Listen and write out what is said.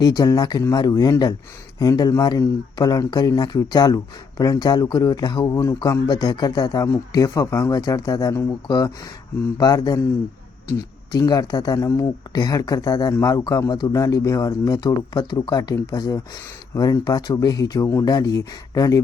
Diesel નાખીને માર્યું handle. Handle મારીને પલણ કરી નાખ્યું ચાલુ. પલણ ચાલુ કર્યું એટલે હવ હવનું કામ બધા કરતા હતા. અમુક ઢેફા ભાંગવા ચડતા હતા અને અમુક બારદન ચીંગાડતા હતા અને અમુક ઢેહડ કરતા હતા અને મારું કામ હતું દાંડી બેહવાનું. મેં થોડુંક પતરું કાઢીને પછી વળીને પાછું બેસી ગયો હું દાંડીએ. દાંડીએ.